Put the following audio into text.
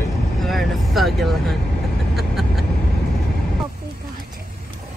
We're in a Fuggelhan. Oh my God.